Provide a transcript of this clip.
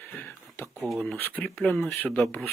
Тако воно скріплено, сюди брус.